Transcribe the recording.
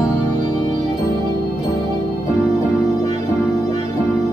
(no speech)